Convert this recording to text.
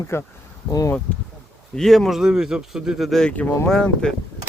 От. Є можливість обсудити деякі моменти.